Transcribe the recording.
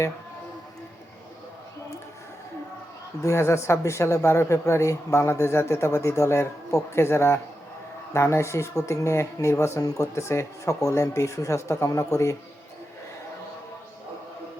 2026 সালে 12 ফেব্রুয়ারি বাংলাদেশ জাতীয়তাবাদী দলের পক্ষে যারা ধানের শীষ প্রতীক নিয়ে নির্বাচন করতেছে, সকল এমপি সুস্বাস্থ্য কামনা করি।